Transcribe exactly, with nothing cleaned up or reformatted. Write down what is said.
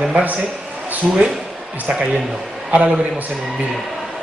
Embalse sube y está cayendo. Ahora lo veremos en un vídeo.